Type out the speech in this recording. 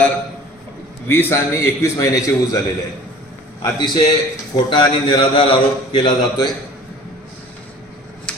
20 आणि 21 महिन्याचे ऊस झालेले आहे. अतिशय खोटा आणि निराधार आरोप केला जातोय.